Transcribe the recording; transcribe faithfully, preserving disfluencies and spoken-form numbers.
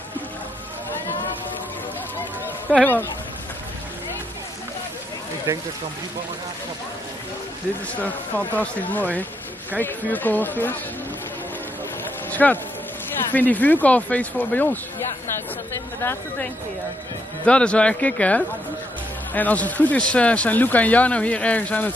Kijk man. Ik denk dat ik dan drie ballen raak. Dit is toch fantastisch mooi. Kijk, vuurkorfjes. Schat, ik vind die vuurkorf iets voor bij ons. Ja, nou, ik zat inderdaad te denken, ja. Dat is wel echt kicken, hè? En als het goed is, zijn Luca en Jarno hier ergens aan het